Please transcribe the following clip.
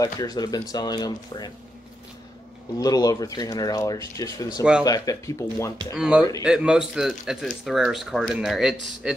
Collectors that have been selling them for a little over $300 just for the simple fact that people want them already. It's the rarest card in there. It's